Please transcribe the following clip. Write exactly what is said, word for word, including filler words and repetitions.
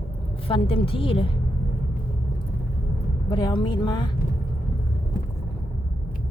ฟันเต็มที่เลย บ่ได้เอามีดมา